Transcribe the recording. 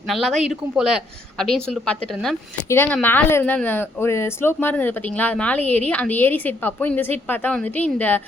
நல்லா தான் இருக்கும் போல் அப்படின்னு சொல்லிட்டு பார்த்துட்டு இருந்தேன். இதாங்க மேலே இருந்த அந்த ஒரு ஸ்லோப் மாதிரி இருந்தது பார்த்தீங்களா, அது மேலே ஏறி அந்த ஏரி சைட் பார்ப்போம். இந்த சைட் பார்த்தா வந்துட்டு இந்த